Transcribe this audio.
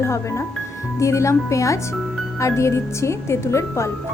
হবে না। দিয়ে দিলাম পেঁয়াজ আর দিয়ে দিচ্ছি তেঁতুলের পাল্প।